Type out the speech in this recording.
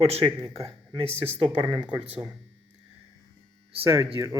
Подшипника вместе з стопорним кольцом. Все.